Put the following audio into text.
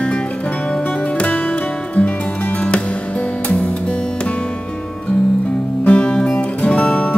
(no speech)